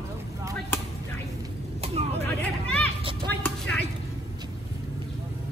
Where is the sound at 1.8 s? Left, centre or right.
Right.